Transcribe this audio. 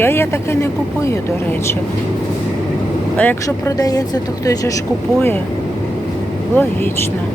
Я таке не купую, до речі. А якщо продається, то хтось же ж купує. Логічно.